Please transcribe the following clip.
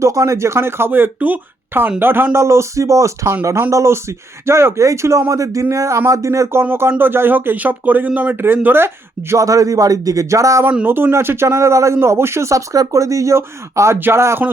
দোকানে, যেখানে খাবো একটু ঠান্ডা ঠান্ডা লস্যি বস, ঠান্ডা ঠান্ডা লস্যি। যাই হোক, এই ছিল আমার দিনের কর্মকাণ্ড। যাই হোক, এইসব করে কিন্তু আমি ট্রেন ধরে যথারীতি বাড়ির দিকে। যারা আমার নতুন আছে চ্যানেলে তারা কিন্তু অবশ্যই সাবস্ক্রাইব করে দিয়ে যাও, আর যারা এখনও